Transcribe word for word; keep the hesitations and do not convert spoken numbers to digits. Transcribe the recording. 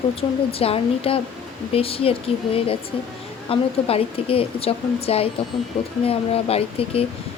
প্রচণ্ড জার্নিটা বেশি আর কি হয়ে গেছে। আমরা তো বাড়ি থেকে যখন যাই তখন প্রথমে আমরা বাড়ি থেকে।